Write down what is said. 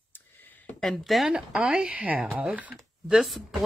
And then I have this